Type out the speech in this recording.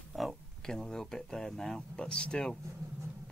Oh, getting a little bit there now, but still.